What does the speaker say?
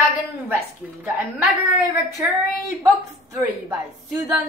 Dragon Rescue, The Imaginary Veterinary Book 3 by Susan.